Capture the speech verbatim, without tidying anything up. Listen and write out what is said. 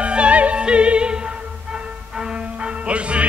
Sei.